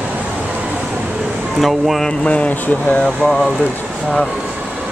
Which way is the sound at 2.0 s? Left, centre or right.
Left.